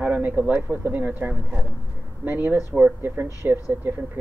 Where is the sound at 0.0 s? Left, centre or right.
Right.